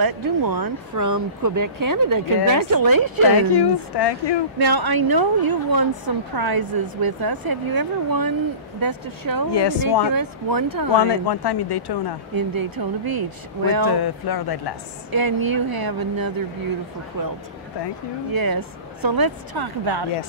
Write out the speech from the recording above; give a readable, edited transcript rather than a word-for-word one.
Dumont from Quebec, Canada. Yes. Congratulations. Thank you. Thank you. Now, I know you've won some prizes with us. Have you ever won Best of Show? Yes, one time. One time in Daytona. In Daytona Beach. With Fleur de Glace. And you have another beautiful quilt. Thank you. Yes. So let's talk about it. Yes.